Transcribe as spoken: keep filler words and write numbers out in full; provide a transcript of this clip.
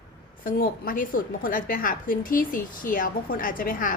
สงบมากที่สุด บางคนอาจจะไปหาพื้นที่สีเขียว บางคนอาจจะไปหา